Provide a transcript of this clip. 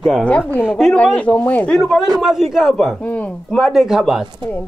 Chabwino, pangani zomwezo. Inu pamene mwafika apa kumadekha basi.